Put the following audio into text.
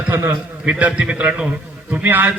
अर्थानं विद्यार्थी मित्रांनो, तुम्ही आज.